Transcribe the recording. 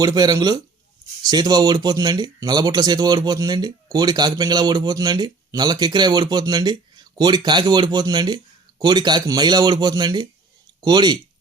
ఓడిపోయే రంగులు సేతువా ఓడిపోతుందండి, నల్లబొట్ల సేతువా ఓడిపోతుందండి, కోడి కాకి పింగళ ఓడిపోతుందండి, నల్ల కెక్కిరాయి ఓడిపోతుందండి, కోడి కాకి ఓడిపోతుందండి, కోడి కాకి మైలా ఓడిపోతుందండి, కోడి